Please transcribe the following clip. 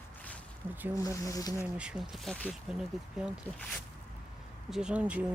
Gdzie umarł na wygnaniu święty papież Benedykt V, gdzie rządził.